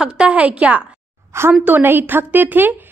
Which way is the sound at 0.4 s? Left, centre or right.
Right.